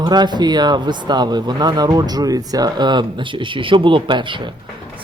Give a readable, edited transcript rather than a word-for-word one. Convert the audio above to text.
Сценографія вистави, вона народжується. Що було перше?